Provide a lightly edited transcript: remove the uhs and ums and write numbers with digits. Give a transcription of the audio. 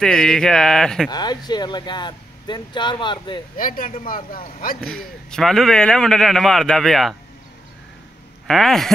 تیری خیر۔ آ شیر لگا، تن چار مار دے۔ ایہہ ڈنڈ ماردا، ہاں جی۔ شمالو ویکھ لے، منڈا ڈنڈ ماردا پیا۔ ہیں؟